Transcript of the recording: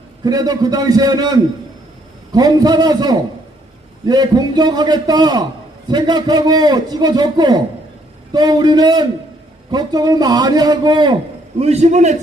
그래도 그 당시에는 검사라서 예, 공정하겠다 생각하고 찍어줬고 또 우리는 걱정을 많이 하고 의심을 했.